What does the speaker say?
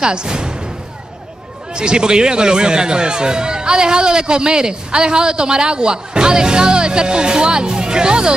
Caso. Sí, porque yo ya no lo veo, Carla. Puede ser. Ha dejado de comer, ha dejado de tomar agua, ha dejado de ser puntual. Todo.